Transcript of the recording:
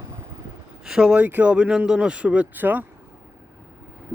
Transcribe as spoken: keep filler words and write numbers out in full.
সবাইকে অভিনন্দন ও শুভেচ্ছা।